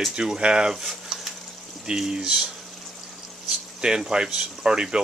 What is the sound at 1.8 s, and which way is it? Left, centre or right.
Speech, centre.